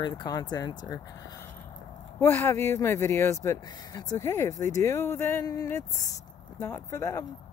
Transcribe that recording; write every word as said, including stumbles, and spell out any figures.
The content or what have you of my videos, but it's okay. If they do, then it's not for them.